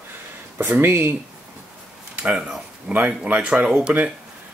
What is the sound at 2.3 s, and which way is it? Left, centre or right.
Speech, centre.